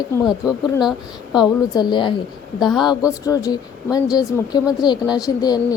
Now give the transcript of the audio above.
एक महत्त्वपूर्ण पाऊल उचलले आहे. 10 ऑगस्ट रोजी म्हणजेच मुख्यमंत्री एकनाथ शिंदे यांनी.